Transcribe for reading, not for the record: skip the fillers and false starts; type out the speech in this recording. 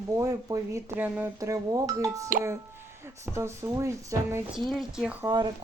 Відбою повітряної тривоги. Це стосується не тільки Харкова.